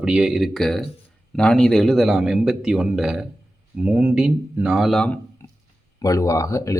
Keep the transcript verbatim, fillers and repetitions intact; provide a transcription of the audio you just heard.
அப்படியே இருக்க நான் இதை எழுதலாம். எண்பத்தி ஒன்றை மூன்றின் நாலாம் வலுவாக எழு.